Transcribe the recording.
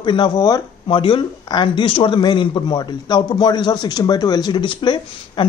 Pin of our module, and these two are the main input modules. The output modules are 16x2 LCD display and